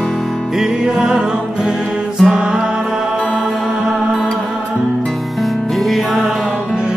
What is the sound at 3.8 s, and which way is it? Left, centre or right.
Music, centre.